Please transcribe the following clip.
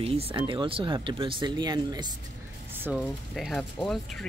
And they also have the Brazilian mist. So they have all three.